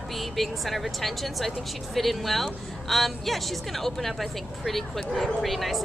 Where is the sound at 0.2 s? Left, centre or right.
Centre.